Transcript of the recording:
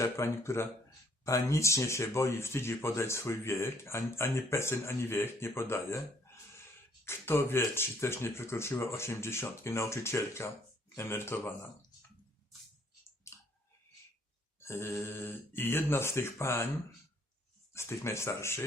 Pani, która panicznie się boi, wstydzi podać swój wiek, ani PESEL, ani wiek nie podaje. Kto wie, czy też nie przekroczyła 80, nauczycielka emerytowana. I jedna z tych pań, z tych najstarszych,